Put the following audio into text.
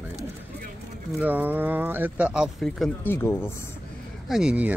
Да, это African Eagles. Они не